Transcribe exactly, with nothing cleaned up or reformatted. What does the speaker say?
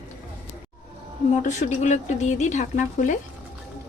মটরশুঁটিগুলো একটু দিয়ে দিই ঢাকনা খুলে।